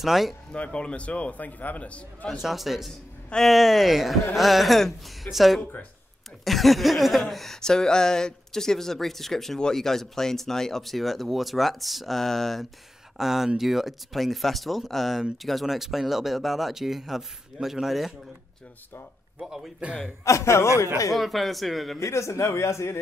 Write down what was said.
Tonight. No problem at all. Thank you for having us. Fantastic. Hey! So just give us a brief description of what you guys are playing tonight. Obviously, we're at the Water Rats, and you're playing the festival. Do you guys want to explain a little bit about that? Do you have much of an idea? Do you want to start? What are we playing? What are we playing? What are we playing this evening? He doesn't know. He has it in.